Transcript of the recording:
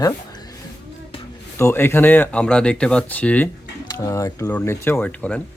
হ্যাঁ, তো এখানে আমরা দেখতে পাচ্ছি, একটু লোড নিচ্ছে, ওয়েট করেন।